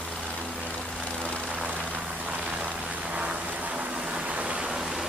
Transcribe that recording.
(no speech)